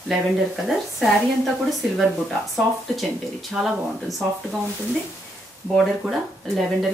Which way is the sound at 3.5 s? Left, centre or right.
Centre.